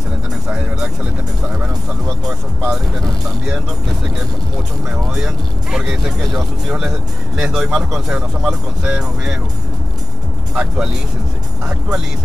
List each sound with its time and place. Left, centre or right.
0.5 s music: centre
2.2 s speech: centre
5.1 s speech: centre
10.5 s speech: centre